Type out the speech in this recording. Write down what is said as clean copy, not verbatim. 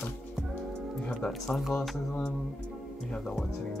We have that sunglasses one. We have the one sitting